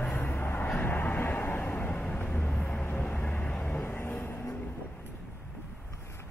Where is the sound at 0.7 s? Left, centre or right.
Left.